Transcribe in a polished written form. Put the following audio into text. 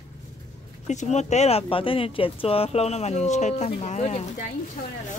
Thì chúng mua té là bỏ tay này trẻ cho lâu nó mà mình chơi tam má.